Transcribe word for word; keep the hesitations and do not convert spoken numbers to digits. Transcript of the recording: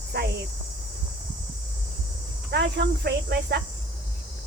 ใส่ ใต้ช่องฟรีซไว้สัก